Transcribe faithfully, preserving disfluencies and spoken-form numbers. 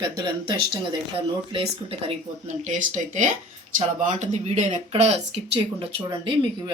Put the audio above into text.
పెద్దలు ఎంతో ఇష్టంగా తింటారు. నోట్లో వేసుకుంటే కరిగిపోతుంది. టేస్ట్ అయితే చాలా బాగుంటుంది. వీడియోని ఎక్కడ స్కిప్ చేయకుండా చూడండి మీకు.